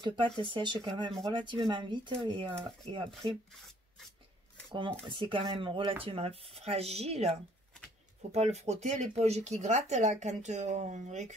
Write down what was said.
Cette pâte sèche quand même relativement vite et après, c'est quand même relativement fragile. Faut pas le frotter, l'éponge qui gratte là quand on récupère.